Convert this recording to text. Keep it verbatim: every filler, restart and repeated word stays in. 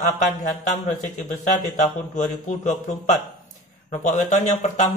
Akan dihantam rezeki besar di tahun dua ribu dua puluh empat. Kelompok weton yang pertama.